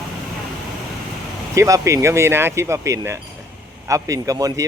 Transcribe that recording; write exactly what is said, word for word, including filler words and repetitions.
คลิปอาปิ่นก็มีนะ คลิปอาปิ่นนะ อาปิ่นกมลทิพย์.